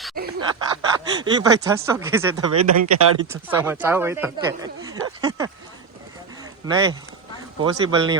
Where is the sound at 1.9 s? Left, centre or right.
Centre.